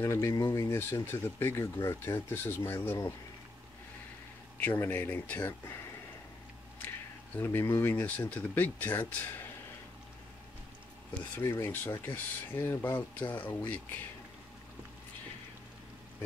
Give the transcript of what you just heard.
I'm going to be moving this into the bigger grow tent. This is my little germinating tent. I'm going to be moving this into the big tent for the three-ring circus in about a week.